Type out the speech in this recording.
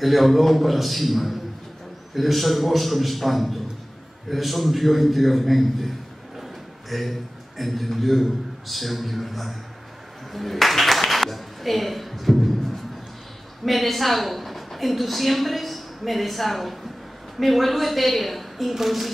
Ele olhou para cima, ele observou con espanto, ele sonrió interiormente e entendeu seu liberdade. Me deshago, en tus siempres me deshago. Me vuelvo etérea, inconsistente.